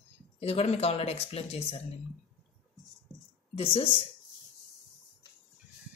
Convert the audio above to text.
ఇది కూడా మీకు ఆల్రెడీ ఎక్స్ప్లెయిన్ చేశాను నేను. This is.